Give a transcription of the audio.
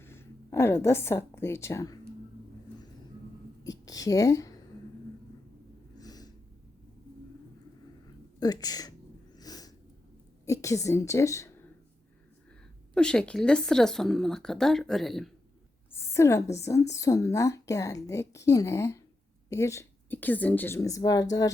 Arada saklayacağım. 2 3 2 zincir. Bu şekilde sıra sonuna kadar örelim. Sıramızın sonuna geldik. Yine bir iki zincirimiz vardı.